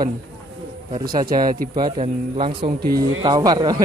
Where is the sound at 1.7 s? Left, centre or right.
Centre.